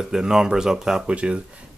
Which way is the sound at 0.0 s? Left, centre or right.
Centre.